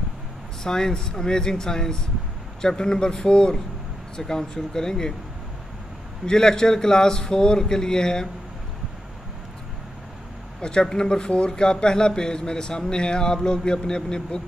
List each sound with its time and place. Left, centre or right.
0.7 s a man's voice: centre
6.2 s speech: centre
10.6 s a man's voice: left